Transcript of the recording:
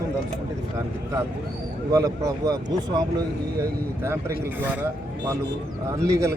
తలుచుకుంటే ఇది కాదు. ఇవాళ భూస్వాములు ఈ ట్యాంపరింగ్ల ద్వారా వాళ్ళు అన్లీగల్.